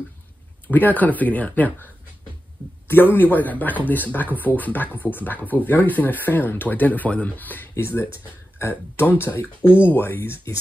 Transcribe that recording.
We now kind of figured it out. Now, the only way going back on this and back and forth and back and forth and back and forth, the only thing I found to identify them is that Dante always is